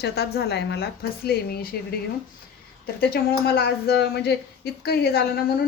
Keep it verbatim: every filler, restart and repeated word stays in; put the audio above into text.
पश्चाताप झाला आहे मला, फसले मी शेगडी घेऊन. तर त्याच्यामुळं मला आज म्हणजे इतकं हे झालं ना म्हणून.